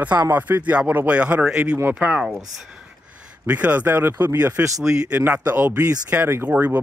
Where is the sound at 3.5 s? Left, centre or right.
Right.